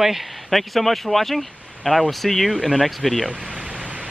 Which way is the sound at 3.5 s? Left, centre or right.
Right.